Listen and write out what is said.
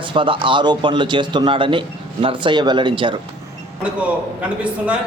ఆరోపణలు చేస్తున్నాడని నర్సయ్య వెల్లడించారు. మనకు కనిపిస్తున్నాయి.